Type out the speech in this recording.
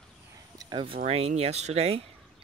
of rain yesterday.